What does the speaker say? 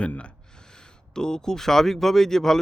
না। তো খুব স্বাভাবিকভাবেই যে ভালো।